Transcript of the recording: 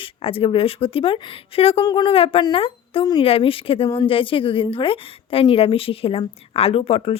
আজকে বৃহস্পতিবার, সেরকম কোনো ব্যাপার না, তো নিরামিষ খেতে মন চাইছে দুদিন ধরে, তাই নিরামিষই খেলাম। আলু পটল।